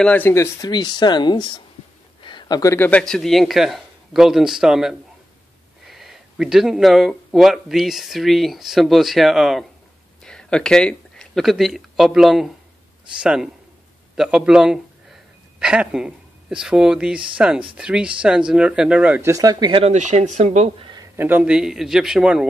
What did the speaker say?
Realizing there's three suns, I've got to go back to the Inca golden star map. We didn't know what these three symbols here are. Okay, look at the oblong sun. The oblong pattern is for these suns, three suns in a row, just like we had on the Shen symbol and on the Egyptian one.